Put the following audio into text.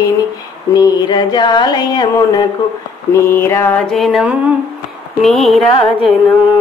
నీరజాలయమునకు నీరాజనం నీరాజనం.